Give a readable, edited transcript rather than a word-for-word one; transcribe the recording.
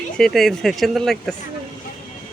সেটাই সুন্দর লাগতেছে।